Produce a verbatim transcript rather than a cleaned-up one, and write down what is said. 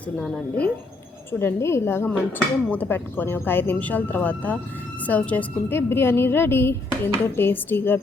చూడండి, ఇలాగ మంచిగా మూత పెట్టుకొని ఒక ఐదు నిమిషాల తర్వాత సర్వ్ చేసుకుంటే బిర్యానీ రెడీ. ఎంతో టేస్టీగా.